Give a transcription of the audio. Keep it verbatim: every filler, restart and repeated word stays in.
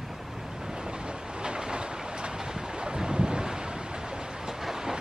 (no speech)